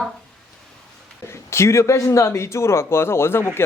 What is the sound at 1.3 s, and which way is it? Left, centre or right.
Speech, left.